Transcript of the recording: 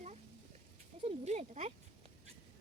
धुरलं येतं काय?